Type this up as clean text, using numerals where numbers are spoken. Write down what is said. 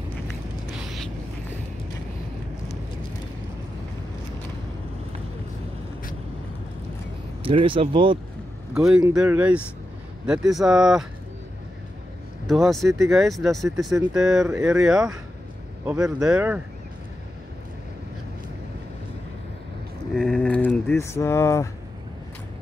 There is a boat going there, guys. That is a Doha City, guys, the city center area over there. And this.